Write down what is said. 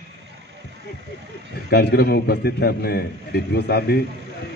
कार्यक्रम में उपस्थित है अपने DPO साहब भी।